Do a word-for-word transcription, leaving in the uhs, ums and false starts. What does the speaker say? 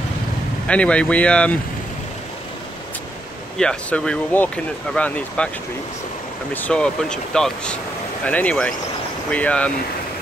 Anyway, we um, yeah, so we were walking around these back streets and we saw a bunch of dogs. And anyway, we um,